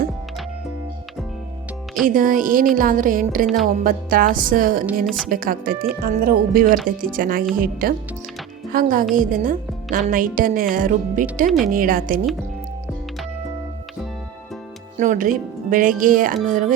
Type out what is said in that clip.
ಇದು ಏನಿಲ್ಲ ಅಂದ್ರೆ 8ರಿಂದ 9 ತಾಸು ನೆನೆಸ್ಬೇಕಾಗ್ತೈತಿ, ಅಂದ್ರೆ ಉಬ್ಬಿ ಬರ್ತೈತಿ ಚೆನ್ನಾಗಿ ಹಿಟ್ಟು. ಹಾಗಾಗಿ ಇದನ್ನು ನಾನು ನೈಟನ್ನೇ ರುಬ್ಬಿಟ್ಟು ನೆನೆ ಇಡಾತೇನಿ ನೋಡಿರಿ. ಬೆಳಗ್ಗೆ ಅನ್ನೋದ್ರಾಗ.